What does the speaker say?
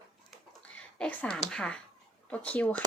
เลข 3 ค่ะ ตัว Q ค่ะ